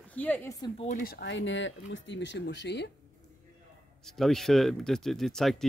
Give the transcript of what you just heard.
Hier ist symbolisch eine muslimische Moschee. Das glaube ich, die zeigt